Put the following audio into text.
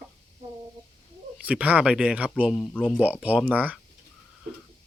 15 ใบแดงครับ รวมเบาะพร้อมนะ